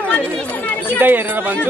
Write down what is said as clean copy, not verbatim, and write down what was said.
सिधै हेरेर भन्छु।